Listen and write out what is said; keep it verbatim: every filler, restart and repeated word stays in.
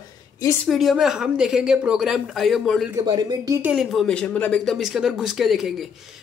इस वीडियो में हम देखेंगे programmed I O module के बारे में डिटेल इन्फॉर्मेशन, मतलब एकदम इसके अंदर घुस के देखेंगे।